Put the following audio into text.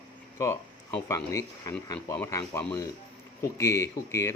ก็เอาฝั่งนี้หันขวามาทางขวามือ คู่เกคู่เก